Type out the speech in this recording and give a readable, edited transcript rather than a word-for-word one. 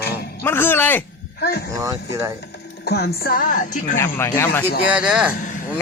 มันคืออะไร อ๋อคืออะไร ความซ่าที่ใคร งับหน่อยงับหน่อย คิดเยอะเด้อ